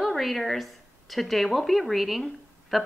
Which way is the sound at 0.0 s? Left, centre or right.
Centre.